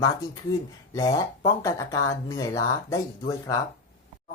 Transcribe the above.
มากยิ่งขึ้น และป้องกันอาการเหนื่อยล้าได้อีกด้วยครับ